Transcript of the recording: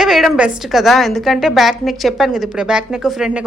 వేయడం బెస్ట్ కదా, ఎందుకంటే బ్యాక్ నెక్ చెప్పాను కదా ఇప్పుడే, back neck front neck.